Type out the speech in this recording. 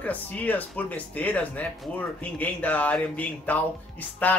Burocracias, por besteiras, né? Por ninguém da área ambiental estar